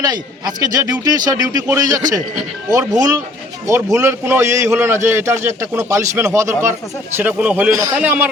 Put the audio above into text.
নাই, আজকে যে ডিউটি সে ডিউটি করেই যাচ্ছে। ওর ভুলের কোনো ইয়েই হলো না যে এটার যে একটা কোনো পানিশমেন্ট হওয়া দরকার, সেটা কোনো হলো না। তাহলে আমার।